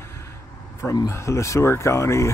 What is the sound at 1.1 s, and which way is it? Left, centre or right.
Speech, left.